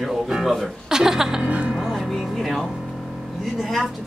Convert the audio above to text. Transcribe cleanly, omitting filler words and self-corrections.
Your older brother. Well, I mean, you know, you didn't have to.